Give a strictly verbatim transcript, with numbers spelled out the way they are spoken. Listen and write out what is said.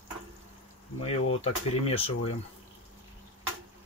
Мы его вот так перемешиваем.